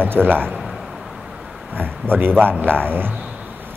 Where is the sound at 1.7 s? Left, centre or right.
Right.